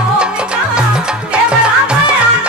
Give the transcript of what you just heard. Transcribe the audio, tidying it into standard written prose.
(no speech)